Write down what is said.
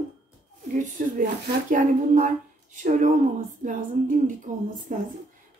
Güçsüz bir yaprak. Yani bunlar şöyle olmaması lazım. Dimdik olması lazım.